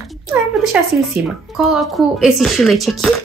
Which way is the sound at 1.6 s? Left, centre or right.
Centre.